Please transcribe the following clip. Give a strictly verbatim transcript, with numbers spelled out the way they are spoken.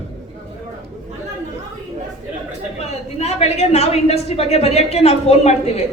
ದಿನ ಬೆಳಿಗ್ಗೆ ನಾವು ಇಂಡಸ್ಟ್ರಿ ಬಗ್ಗೆ ಬರೆಯಕ್ಕೆ ನಾವು ಫೋನ್ ಮಾಡ್ತೀವಿ.